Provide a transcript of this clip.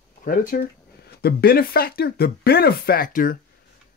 Creditor? The benefactor? The benefactor.